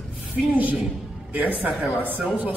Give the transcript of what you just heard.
Fingem essa relação.